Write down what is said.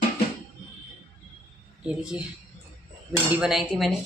ये देखिए भिंडी बनाई थी मैंने।